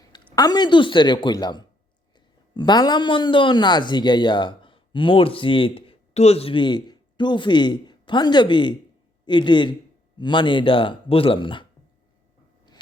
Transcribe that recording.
আমি দুস্তেরে কইলাম, বালামন্দ না জিগাইয়া মসজিদ, তসবি, টুপি, পাঞ্জাবি এটির মানে এটা বুঝলাম না।